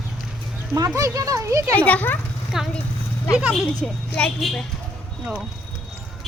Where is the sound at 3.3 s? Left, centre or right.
Centre.